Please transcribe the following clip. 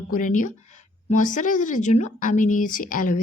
করে নিও। ময়শ্চারাইজারের জন্য আমি নিয়েছি অ্যালোভেরা।